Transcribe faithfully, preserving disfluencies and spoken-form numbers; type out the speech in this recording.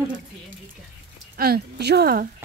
Ừ, rồi.